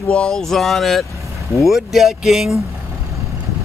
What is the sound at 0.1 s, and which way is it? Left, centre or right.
Speech, centre.